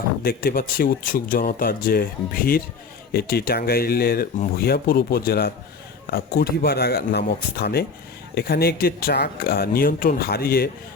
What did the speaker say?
দেখতে পাচ্ছি উৎসুক জনতার যে ভিড়, এটি টাঙ্গাইলের ভূঞাপুর উপজেলার কুঠিপাড়া নামক স্থানে। এখানে একটি ট্রাক নিয়ন্ত্রণ হারিয়ে